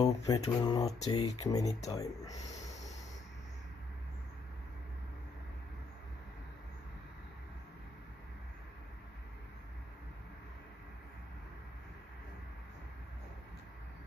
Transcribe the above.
Hope it will not take many time.